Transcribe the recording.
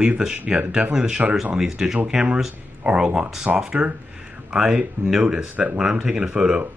Definitely the shutters on these digital cameras are a lot softer. I notice that when I'm taking a photo,